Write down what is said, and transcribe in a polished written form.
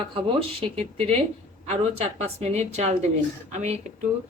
খাবো, সেক্ষেত্রে আরও 4-5 মিনিট জাল দেবেন। আমি একটু